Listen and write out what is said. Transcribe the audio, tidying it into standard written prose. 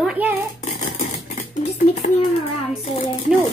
Not yet. I'm just mixing them around so they... No,